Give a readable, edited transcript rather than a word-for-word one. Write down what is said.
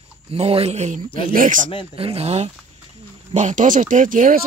No el ex. Ajá. Va, entonces usted llévese.